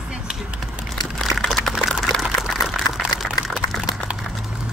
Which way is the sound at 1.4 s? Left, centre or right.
Centre.